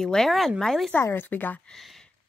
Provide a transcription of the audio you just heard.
Aguilera and Miley Cyrus. We got.